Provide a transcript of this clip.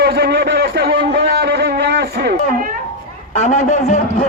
প্রয়োজনীয় ব্যবস্থা গ্রহণ করার আবেদন জানাচ্ছি। আমাদের যে।